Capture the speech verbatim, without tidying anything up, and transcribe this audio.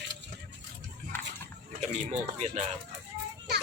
ก็มีโมกเวียดนามครับ